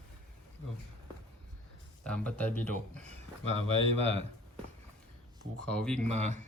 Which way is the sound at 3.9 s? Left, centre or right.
Centre.